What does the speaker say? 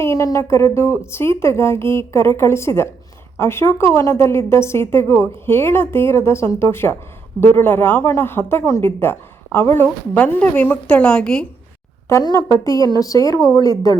ಆಂಜನೇಯನನ್ನು ಕರೆದು ಸೀತೆಗಾಗಿ ಕರೆ ಕಳಿಸಿದ. ಅಶೋಕವನದಲ್ಲಿದ್ದ ಸೀತೆಗೂ ಹೇಳತೀರದ ಸಂತೋಷ. ದುರುಳ ರಾವಣ ಹತಗೊಂಡಿದ್ದ. ಅವಳು ಬಂಧ ವಿಮುಕ್ತಳಾಗಿ ತನ್ನ ಪತಿಯನ್ನು ಸೇರುವವಳಿದ್ದಳು.